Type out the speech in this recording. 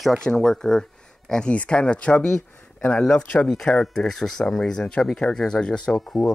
Construction worker, and he's kind of chubby, and I love chubby characters for some reason. Chubby characters are just so cool.